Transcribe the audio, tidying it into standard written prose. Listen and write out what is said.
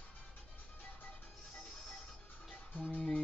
20.